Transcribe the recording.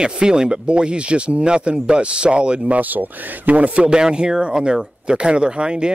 Can't feel him, but boy, he's just nothing but solid muscle. You want to feel down here on their kind of their hind end.